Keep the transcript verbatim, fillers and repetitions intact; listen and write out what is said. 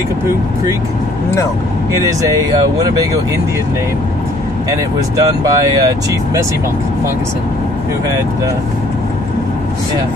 Kickapoo Creek? No. It is a uh, Winnebago Indian name, and it was done by uh, Chief Messy Mon- Moccasin, who had, uh, yeah.